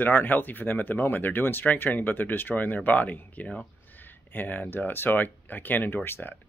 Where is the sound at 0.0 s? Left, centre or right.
Left.